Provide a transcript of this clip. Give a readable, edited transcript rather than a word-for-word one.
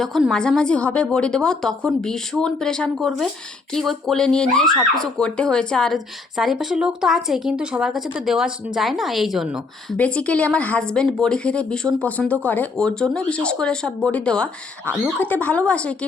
যখন মাঝামাঝি হবে বড়ি দেওয়া তখন ভীষণ প্রেশান করবে, কি ওই কোলে নিয়ে নিয়ে সব কিছু করতে হয়েছে। আর চারিপাশে লোক তো আছে, কিন্তু সবার কাছে তো দেওয়া যায় না, এই জন্য। বেসিক্যালি আমার হাজব্যান্ড বড়ি খেতে ভীষণ পছন্দ করে, ওর জন্য বিশেষ করে সব বড়ি দেওয়া। আমিও খেতে ভালোবাসি।